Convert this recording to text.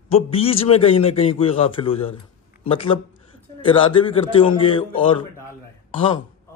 वो बीच में कहीं ना कहीं कोई गाफिल हो जा रहा है, मतलब इरादे भी करते होंगे और डाल रहा है। हाँ।